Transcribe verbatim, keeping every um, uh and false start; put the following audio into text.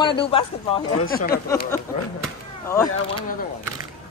Wanna do basketball here? Oh, let's try not to run. Oh. Yeah, I want another one.